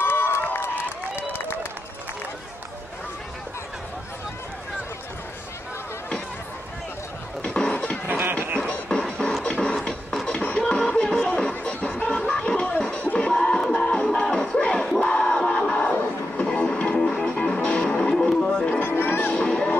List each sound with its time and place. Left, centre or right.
0.0 s crowd: left
7.4 s a sound: centre
7.7 s music: left
8.1 s music: right
8.6 s music: centre
9.0 s music: centre
9.4 s music: centre
11.5 s a sound: left
13.0 s music: left
15.0 s crowd: centre
16.7 s music: centre
18.9 s music: left
19.3 s crowd: centre